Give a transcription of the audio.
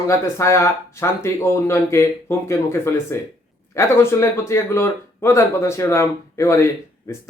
সংঘাতের ছায়া শান্তি ও উন্নয়নকে হুমকির মুখে ফেলেছে। এতক্ষণ শুনলেন পত্রিকাগুলোর প্রধান প্রধান শিরোনাম। এবারে।